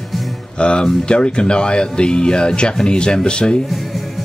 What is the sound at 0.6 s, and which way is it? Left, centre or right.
Speech, left.